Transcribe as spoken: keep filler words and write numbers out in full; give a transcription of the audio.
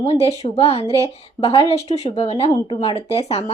ಮುಂದೆ ಶುಭ ಅಂದರೆ ಬಹಳಷ್ಟು ಶುಭವನ್ನು ಉಂಟು ಮಾಡುತ್ತೆ. ಸಾಮಾನ್ಯ.